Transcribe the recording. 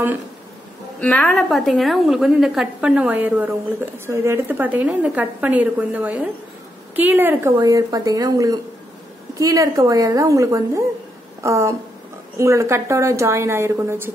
மேலே பார்த்தீங்கன்னா உங்களுக்கு வந்து இந்த கட் பண்ண ஒயர் வரும் உங்களுக்கு. ஸோ இதை எடுத்து பார்த்தீங்கன்னா இந்த கட் பண்ணியிருக்கும் இந்த ஒயர். கீழே இருக்க ஒயர் பார்த்தீங்கன்னா உங்களுக்கு கீழே இருக்க ஒயர் தான் உங்களுக்கு வந்து உங்களோட கட்டோட ஜாயின் ஆகிருக்கும்னு வச்சுக்கோங்க.